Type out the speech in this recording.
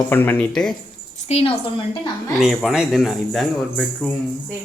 Open பண்ணிவிட்டு ஸ்க்ரீனை open பண்ணிட்டு நம்ம வெளியே போனால் இது என்ன, இதாங்க ஒரு பெட்ரூம்.